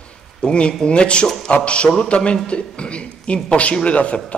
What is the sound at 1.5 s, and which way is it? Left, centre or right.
A man's voice, left.